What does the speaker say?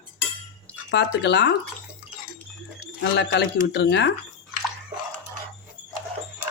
பார்த்துக்கலாம். நல்லா கலக்கி விட்டுருங்க.